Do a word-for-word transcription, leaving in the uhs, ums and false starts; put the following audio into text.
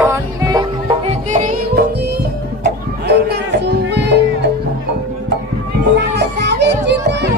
Kiri wengi ingkang suwe salah sawijine.